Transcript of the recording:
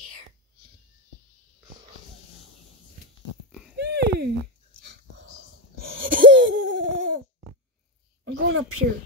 I'm going up here.